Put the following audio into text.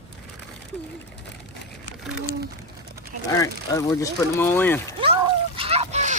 All right, we're just putting them all in. No, Papa.